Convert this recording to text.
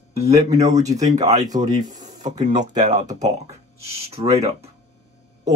Let me know what you think. I thought he fucking knocked that out the park. Straight up.